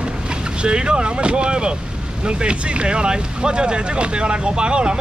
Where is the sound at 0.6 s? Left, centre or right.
Right.